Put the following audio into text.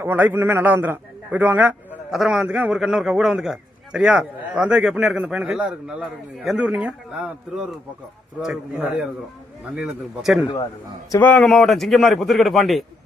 உன் லைஃப் இன்னுமே நல்லா வந்துடும். போயிட்டு வாங்க, பத்திரமா வந்துக்க. ஒரு கண்ணு ஒரு கூட வந்துக்க, சரியா? வந்ததுக்கு எப்படி இருக்கு அந்த பையனுக்கு? நல்லா இருக்கு, நல்லா இருக்குங்க. எந்த ஊர் நீங்க? நான் திருவாரூர் பக்கம், திருவாரூருக்கு முன்னாடியே இருக்கிறோம், நன்னிலத்துக்கு பக்கம். சரி. சிவகங்கை மாவட்டம் சிங்கம்புணரி புத்தூர்கட்டு பாண்டி.